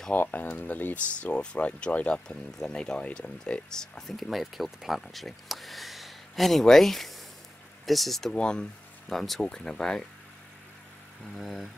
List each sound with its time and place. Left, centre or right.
0.1 s speech: left; by 4.0 s centre
4.2 s speech: centre
11.3 s speech: centre